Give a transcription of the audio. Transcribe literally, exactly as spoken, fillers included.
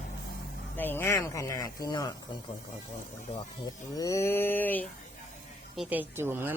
ได้งามขนาดพี่น้องคนคนคนคนคนดอกเห็ดเว้ย มีแต่จุ่มงาม